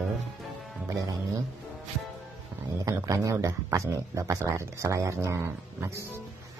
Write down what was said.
Sampai daerah ini. Nah, ini kan ukurannya udah pas nih, udah pas selayarnya Max.